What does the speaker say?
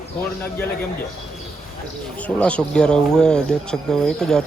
16 ને 11 કેમ છે? 1611 हुए, देख सकते हो 1000।